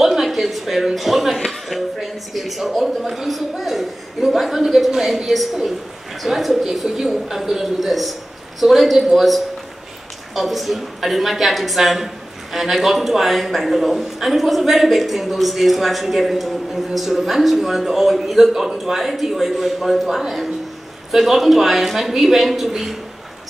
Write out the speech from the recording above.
All my kids' parents, all my friends' kids, or all of them are doing so well. You know, why can't you get into an MBA school? So that's okay, for you, I'm going to do this. So what I did was, obviously, I did my CAT exam, and I got into IIM Bangalore. And it was a very big thing those days to actually get into Indian Institute of Management. You wanted to, or you either got into IIT or you got into IIM. So I got into IIM, and we went to the